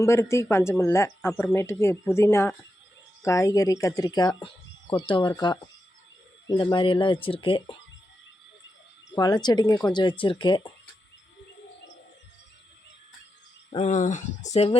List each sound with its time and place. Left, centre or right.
0.0 s speech: centre
9.1 s speech: centre
13.7 s speech: left